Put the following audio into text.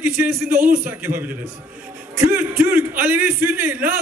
İçerisinde olursak yapabiliriz. Kürt, Türk, Alevi, Sünni, Laz.